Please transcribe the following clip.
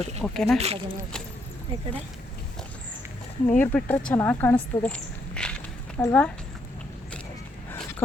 ಓಕೆನಾ? ನೀರು ಬಿಟ್ಟರೆ ಚೆನ್ನಾಗಿ ಕಾಣಿಸ್ತದೆ ಅಲ್ವಾ?